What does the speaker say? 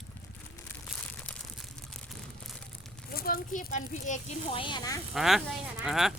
หนูเบิ่งคลิปอันพี่เอกกินหอยอะนะ อ่าฮะ เลื่อยอะนะ อ่าฮะ